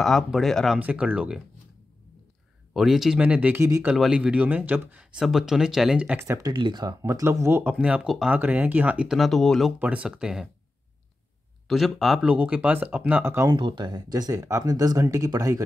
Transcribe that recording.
आप बड़े आराम से कर लोगे। और ये चीज़ मैंने देखी भी कल वाली वीडियो में, जब सब बच्चों ने चैलेंज एक्सेप्टेड लिखा, मतलब वो अपने आप को आंक रहे हैं कि हाँ इतना तो वो लोग पढ़ सकते हैं। तो जब आप लोगों के पास अपना अकाउंट होता है, जैसे आपने 10 घंटे की पढ़ाई करी।